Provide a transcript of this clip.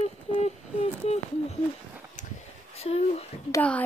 So, guys.